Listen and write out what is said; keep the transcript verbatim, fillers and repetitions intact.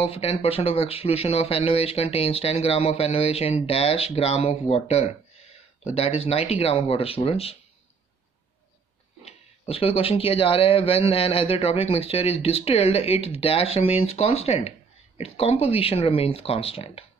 Of ten percent of solution of N O H contains ten gram of N O H in dash gram of water. So that is ninety gram of water, students. उसके बाद question किया जा रहा है, when an azeotropic mixture is distilled, its dash remains constant, its composition remains constant.